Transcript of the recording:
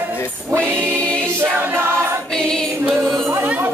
We shall not be moved.